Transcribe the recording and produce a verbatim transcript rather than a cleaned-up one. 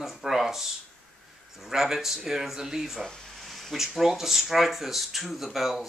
Of brass, the rabbit's ear of the lever, which brought the strikers to the bells.